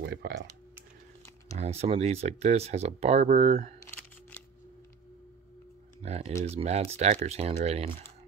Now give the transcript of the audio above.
Away pile. Some of these, like this, has a barber. That is Madstacker's handwriting.